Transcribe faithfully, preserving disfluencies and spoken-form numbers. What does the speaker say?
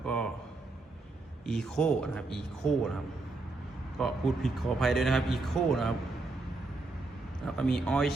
ก็ Eco นะครับ Eco นะครับ ก็พูดผิดขออภัยด้วยนะครับ Eco นะครับ แล้วก็มี Oil.